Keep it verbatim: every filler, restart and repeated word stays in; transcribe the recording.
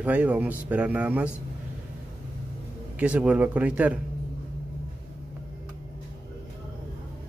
Vamos a esperar nada más que se vuelva a conectar.